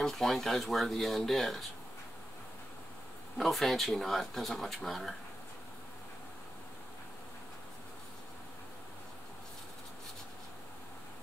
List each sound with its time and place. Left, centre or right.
0.0 s speech: centre
3.3 s speech: centre